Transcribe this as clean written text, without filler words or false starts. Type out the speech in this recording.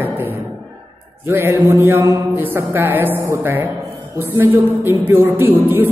कहते हैं। जो एल्युमिनियम ये सब का अयस्क होता है, उसमें जो इम्प्योरिटी होती है।